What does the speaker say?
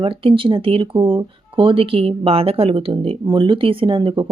ప్రవర్తించిన తీరుకు కోతికి బాధ కలుగుతుంది. ముళ్ళు తీసినందుకు.